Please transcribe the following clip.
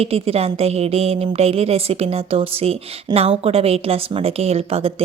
ಇಟ್ಟಿದ್ದೀರಾ ಅಂತ ಹೇಳಿ, ನಿಮ್ಮ ಡೈಲಿ ರೆಸಿಪಿನ ತೋರಿಸಿ, ನಾವು ಕೂಡ ವೆಯ್ಟ್ ಲಾಸ್ ಮಾಡೋಕ್ಕೆ ಹೆಲ್ಪ್ ಆಗುತ್ತೆ.